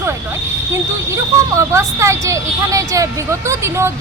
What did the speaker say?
লয়। কিন্তু এরকম অবস্থায় যে এখানে যে বিগত দিনও।